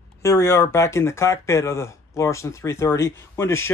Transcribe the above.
Here we are back in the cockpit of the Larson 330. Wanted to show